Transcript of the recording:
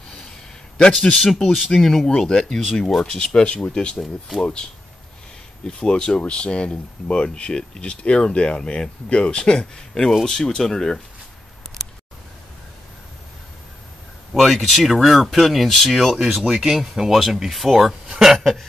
That's the simplest thing in the world. That usually works, especially with this thing. It floats. It floats over sand and mud and shit. You just air them down, man. It goes. Anyway, we'll see what's under there. Well, you can see the rear pinion seal is leaking. It wasn't before.